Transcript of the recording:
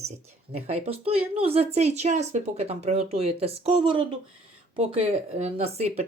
Нехай постоє. Ну, за цей час ви поки там приготуєте сковороду, поки насипете.